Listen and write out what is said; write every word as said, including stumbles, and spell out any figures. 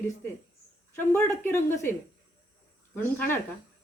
दिसते, शंभर टक्के रंग सेम आहे, म्हणून खाणार का?